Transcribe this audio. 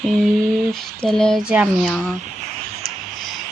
Üf, delireceğim ya.